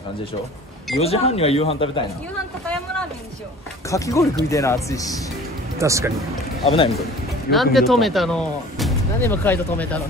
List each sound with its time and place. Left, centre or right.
1.0 s speech: centre
3.9 s speech: centre
5.8 s speech: centre
6.6 s speech: centre
7.5 s speech: centre